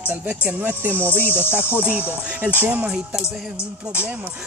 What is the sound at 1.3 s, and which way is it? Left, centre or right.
Speech, left.